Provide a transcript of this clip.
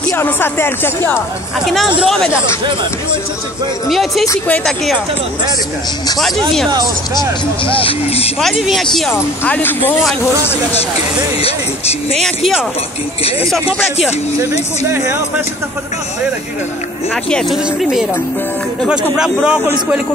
Aqui, ó, no satélite, aqui, ó. Aqui na Andrômeda. 1850 aqui, ó. Pode vir, ó. Pode vir aqui, ó. Alho do bom, alho roxo. Vem aqui, ó. Eu só compro aqui, ó. Você vem com 10 reais, parece que tá fazendo uma feira aqui, galera. Aqui é tudo de primeira, ó. Eu gosto de comprar brócolis com ele.